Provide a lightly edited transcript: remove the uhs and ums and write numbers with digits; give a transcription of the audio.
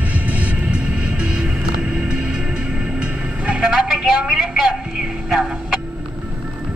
На самата Гео Милев каза си застана.